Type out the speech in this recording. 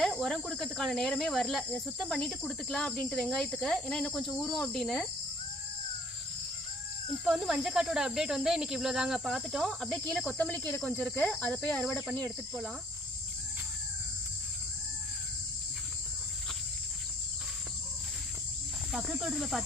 உரம் கொடுக்கறதுக்கான நேரமே வரல. இதை சுத்தம் பண்ணிட்டு கொடுத்துக்கலாம் அப்படின்ட்டு வெங்காயத்துக்கு, ஏன்னா இன்னும் கொஞ்சம் ஊறும் அப்படின்னு. இப்போ வந்து மஞ்சக்காட்டோட அப்டேட் வந்து இன்னைக்கு இவ்வளோதாங்க பார்த்துட்டோம். அப்படியே கீழே கொத்தமல்லி கீரை கொஞ்சம் இருக்கு, அதை போய் அறுவடை பண்ணி எடுத்துட்டு போகலாம். பக்கத்து தோட்டத்தில்.